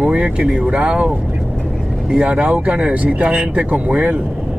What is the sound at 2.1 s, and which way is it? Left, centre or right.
Speech, centre.